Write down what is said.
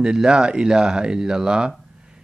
La ilahe illallah.